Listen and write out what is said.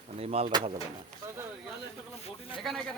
মানে এই মাল রাখা যাবে না। এখানে।